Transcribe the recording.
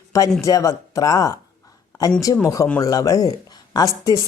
പഞ്ചവക്ത്ര, അഞ്ച് മുഖമുള്ളവൾ. അസ്ഥി.